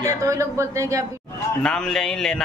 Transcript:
तो वही लोग बोलते हैं कि आप नाम नहीं लेना।